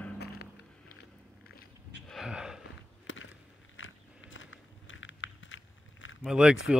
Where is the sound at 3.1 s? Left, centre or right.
Left.